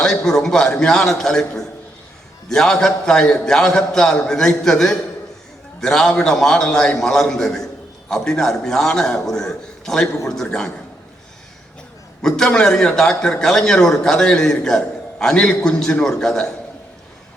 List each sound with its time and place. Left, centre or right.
0.3 s a man's voice: centre
12.2 s a man's voice: centre